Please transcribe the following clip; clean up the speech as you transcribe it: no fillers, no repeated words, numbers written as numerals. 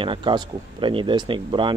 Na kasku, prednji desni.